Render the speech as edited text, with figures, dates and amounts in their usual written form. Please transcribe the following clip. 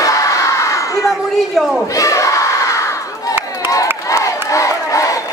¡Viva Murillo!